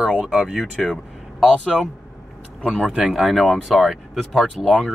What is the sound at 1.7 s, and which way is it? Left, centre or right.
Speech, centre.